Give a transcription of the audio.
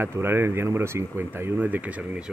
Natural en el día número 51 desde que se reinició.